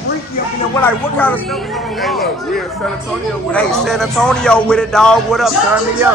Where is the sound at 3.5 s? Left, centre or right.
Centre.